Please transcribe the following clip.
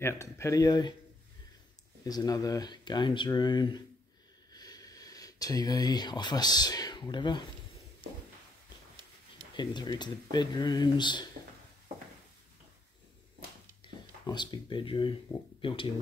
Out to the patio. Here's another games room, TV, office, whatever. Heading through to the bedrooms. Nice big bedroom, built-in.